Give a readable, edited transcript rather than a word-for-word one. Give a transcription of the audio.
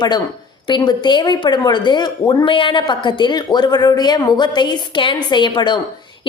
பின்பு தேவைப்படும் பொழுது உண்மையான பக்கத்தில் ஒருவருடைய முகத்தை ஸ்கேன் செய்யப்படும்.